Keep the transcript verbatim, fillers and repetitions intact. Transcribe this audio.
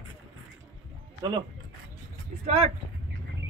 চলো স্টার্ট।